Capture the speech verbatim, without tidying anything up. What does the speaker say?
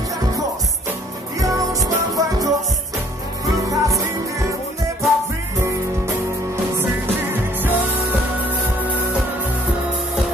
Kost, já už mám fakt dost, procházky mě nebaví.